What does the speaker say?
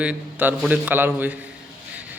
তারপরে কালার হবে।